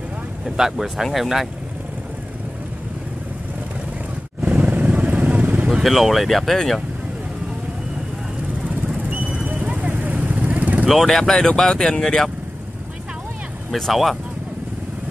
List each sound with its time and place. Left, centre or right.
0.6 s speech: centre
4.6 s vehicle: right
5.7 s speech: centre
8.6 s vehicle: right
11.1 s speech: centre
13.7 s speech: centre